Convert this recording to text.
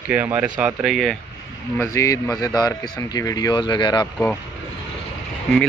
कि हमारे साथ रहिए, मज़ीद मज़ेदार किस्म की वीडियोज़ वगैरह आपको मिल।